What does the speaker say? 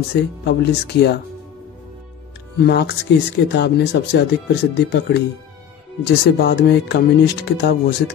से पब्लिश किया। मार्क्स की इस किताब ने सबसे अधिक प्रसिद्धि पकड़ी, जिसे बाद में एक कम्युनिस्ट किताब घोषित।